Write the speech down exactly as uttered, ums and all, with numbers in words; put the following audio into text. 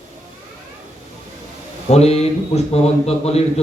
কলির পুষ্পবন্ত কলির।